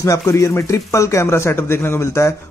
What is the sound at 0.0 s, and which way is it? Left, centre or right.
Speech, left.